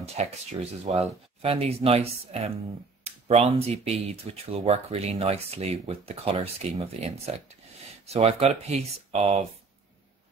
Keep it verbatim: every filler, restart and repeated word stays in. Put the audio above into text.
Textures as well. Found these nice um, bronzy beads which will work really nicely with the colour scheme of the insect. So I've got a piece of